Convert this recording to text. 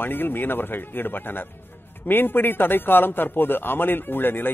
பணியில் மீனவர்கள் ஈடுபட்டனர். மீன்பிடி தடைக்காலம் தற்போது அமலில் உள்ள நிலையில்.